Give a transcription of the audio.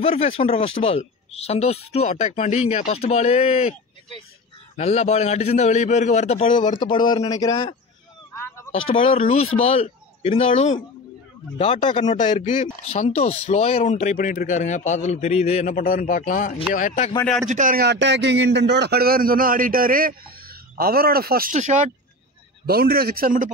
இவர் ஃபேஸ் பண்ணுற first ball Santhosh to attack Pandi. இங்கே ஃபர்ஸ்ட் பாலே நல்ல பாலுங்க, அடிச்சிருந்தா வெளியே போயிருக்கு, வருத்தப்படுவார்னு நினைக்கிறேன். ஃபர்ஸ்ட் பால் ஒரு லூஸ் பால் இருந்தாலும் டாட்டா கன்வெர்ட் ஆயிருக்கு. சந்தோஷ் slower one try பண்ணிட்டு இருக்காருங்க, பார்த்ததுல தெரியுது. என்ன பண்றாருன்னு பார்க்கலாம். இங்கே அட்டாக் பண்ணி அடிச்சுட்டாருங்க. அட்டாக்கிங் இன்டென்டோட ஆடுவாருன்னு சொன்னா ஆடிட்டாரு. அவரோட first shot boundary sixer மட்டும்.